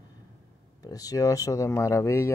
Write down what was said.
Precioso, de maravilla.